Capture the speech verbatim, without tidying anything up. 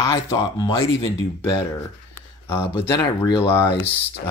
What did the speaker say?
I thought might even do better. Uh, but then I realized.